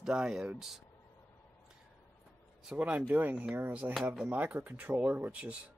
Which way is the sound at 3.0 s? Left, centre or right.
Right.